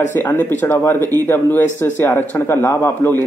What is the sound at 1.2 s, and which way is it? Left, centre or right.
A man's voice, left.